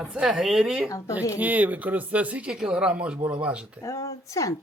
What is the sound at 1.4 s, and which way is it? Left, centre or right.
Speech, right.